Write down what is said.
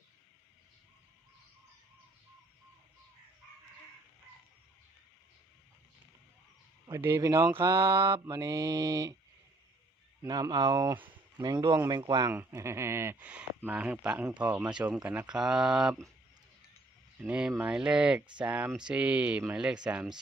สวัสดีพี่น้องครับวันนี้ นำเอาแมงด้วงแมงกวาง มาให้ปะให้พ่อมาชมกันนะครับ อันนี้หมายเลข34หมายเลข